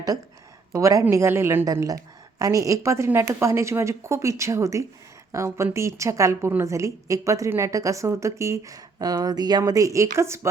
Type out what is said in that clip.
नाटक वऱ्हाड निघाले लंडनला. आणि एकपात्री नाटक पाहण्याची माझी खूप इच्छा होती, पण ती इच्छा काल पूर्ण झाली. एकपात्री नाटक असं होतं की यामध्ये एकच.